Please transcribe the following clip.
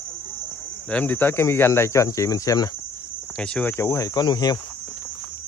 Để em đi tới cái mi ganh đây cho anh chị mình xem nè. Ngày xưa chủ thì có nuôi heo.